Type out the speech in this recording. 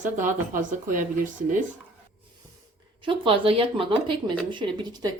Daha da fazla koyabilirsiniz. Çok fazla yakmadan pekmezimi şöyle 1-2 dakika.